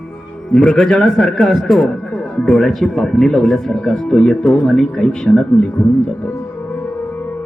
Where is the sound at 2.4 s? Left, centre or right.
Centre.